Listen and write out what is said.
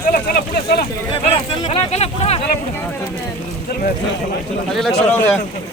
खाली लक्ष राहू द्या.